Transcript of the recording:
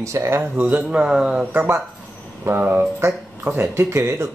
Mình sẽ hướng dẫn các bạn cách có thể thiết kế được.